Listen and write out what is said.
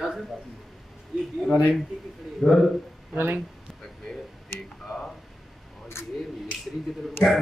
Rolling. Rolling. तक में देखा और ये मिस्री की तरफ।